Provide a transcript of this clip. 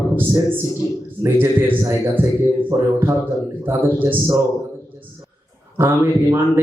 খুব সেন্সিটিভ, নিজেদের জায়গা থেকে উপরে ওঠার জন্য তাদের যে শ্রম। আমি রিমান্ডে।